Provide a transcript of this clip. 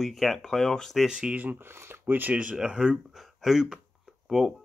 get playoffs this season, which is a hope, but.